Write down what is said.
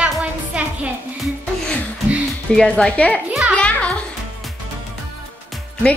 That 1 second. Do you guys like it? Yeah. Make